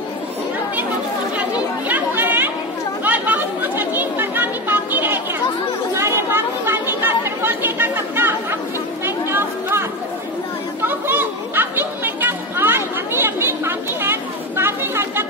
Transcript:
हमने बहुत कुछ अचीव किया हुआ है और बहुत कुछ अचीव करना भी बाकी रह गया। हमारे बापू गांधी का सर्वोदय का सपना, upliftment of all, तो वो upliftment of all अभी अभी बाकी है, काफी हद तक।